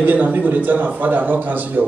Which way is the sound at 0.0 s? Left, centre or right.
Right.